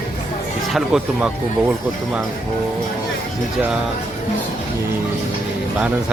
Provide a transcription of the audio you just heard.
살 것도 많고 먹을 것도 많고 진짜 이 많은.